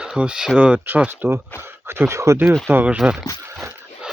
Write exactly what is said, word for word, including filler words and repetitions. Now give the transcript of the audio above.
Ось е, часто хтось ходив також.